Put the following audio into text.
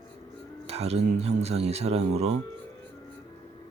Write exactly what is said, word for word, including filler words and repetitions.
다른 형상의 사람으로.